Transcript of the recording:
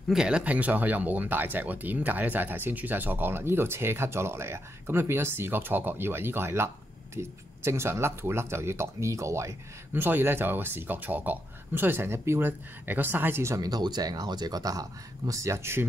咁其實咧拼上去又冇咁大隻喎，點解咧？就係頭先豬仔所講啦，呢度斜 cut 咗落嚟啊，咁你變咗視覺錯覺，以為呢個係 lug，正常 lug to lug 就要度呢個位，咁所以咧就有個視覺錯覺。咁所以成隻錶咧，個 size 上面都好正啊，我自己覺得嚇。咁我試下穿。